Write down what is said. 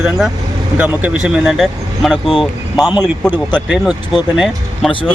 విధంగా ఇంకా ముఖ్య విషయం ఏంటంటే మనకు మామూలుగా ఇప్పుడు ఒక ట్రైన్ వచ్చిపోతేనే మన.